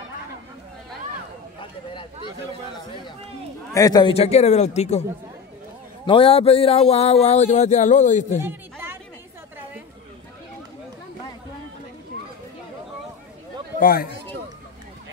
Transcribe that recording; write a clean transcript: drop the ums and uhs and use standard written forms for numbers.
Esta bicha quiere ver al tico. No voy a pedir agua, agua, agua, y te voy a tirar lodo, ¿viste? Vaya.